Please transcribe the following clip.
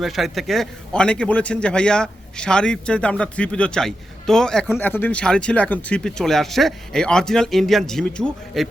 শাড়ি থেকে অনেকে বলেছেন যে ভাইয়া শাড়ির চাইতে আমরা থ্রি পিসও চাই। তো এখন এতদিন শাড়ি ছিল, এখন থ্রি পিস চলে আসছে। এই অরিজিনাল ইন্ডিয়ান ঝিমিচু এই।